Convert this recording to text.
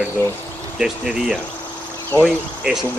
De este día. Hoy es un